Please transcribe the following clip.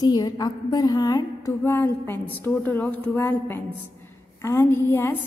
Here Akbar had 12 pens, total of 12 pens, and he has